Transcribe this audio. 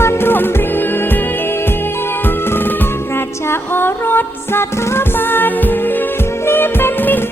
ร่วมเรียน ราชโอรสสถาบัน นี่เป็นมิ่ง